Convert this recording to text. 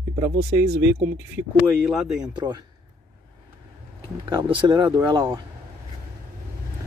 E para vocês verem como que ficou aí lá dentro, ó. Aqui no cabo do acelerador, olha lá, ó.